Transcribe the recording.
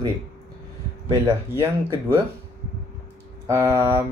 Baiklah, yang kedua,